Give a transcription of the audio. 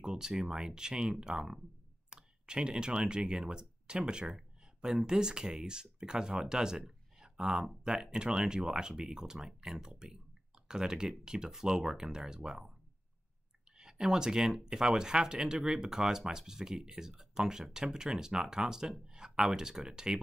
Equal to my change in internal energy again with temperature. But in this case, because of how it does it, that internal energy will actually be equal to my enthalpy, because I have to keep the flow work in there as well. And once again, if I would have to integrate because my specific heat is a function of temperature and it's not constant, I would just go to table.